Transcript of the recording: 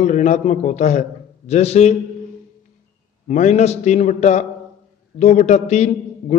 ऋणात्मक होता है, जैसे -3/2/3।